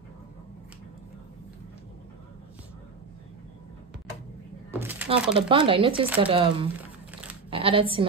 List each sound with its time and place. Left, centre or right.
4.7 s speech: centre
5.7 s speech: centre
7.1 s sheep: centre
7.5 s a woman's voice: centre